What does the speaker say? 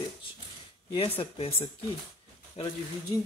E essa peça aqui, ela divide em